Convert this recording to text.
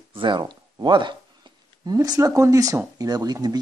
zéro. واضح؟ نفس la condition الا بغيت نبين.